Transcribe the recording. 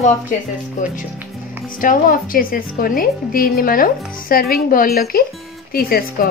Of చేసేసుకోవచ్చు. Stove off చేసేసుకొని దీన్ని మనం సర్వింగ్ బౌల్లోకి తీసేసుకోవాలి.